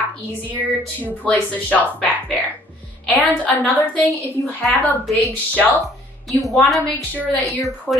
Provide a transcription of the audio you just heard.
easier to place a shelf back there. And another thing, if you have a big shelf, you want to make sure that you're putting